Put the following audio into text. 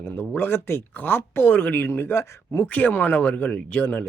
இந்த உலகத்தை காப்பவர்களில் மிக முக்கியமானவர்கள் ஜேர்னலிஸ்ட்.